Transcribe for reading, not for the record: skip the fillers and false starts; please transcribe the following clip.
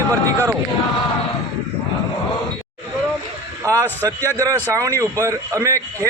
ભરતી કરો. આ સત્યાગ્રહ છાવણી ઉપર અમે.